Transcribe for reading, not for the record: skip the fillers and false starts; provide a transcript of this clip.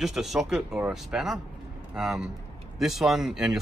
Just a socket or a spanner. This one and your